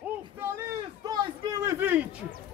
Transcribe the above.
Um feliz 2020!